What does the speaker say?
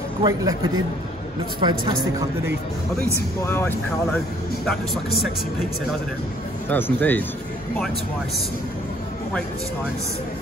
Great leoparding, looks fantastic underneath. I'm eating my eyes, Paolo. That looks like a sexy pizza, doesn't it? It does indeed. Bite twice, break the slice.